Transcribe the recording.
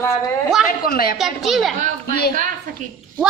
Plate कौन लाया? Plate कौन लाया? ये।